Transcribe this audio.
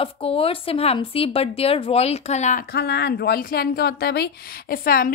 Of course Hamsi, but their royal clan. Royal clan क्या होता है भाई? A family.